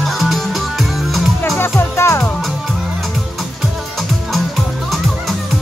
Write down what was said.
Que se ha soltado.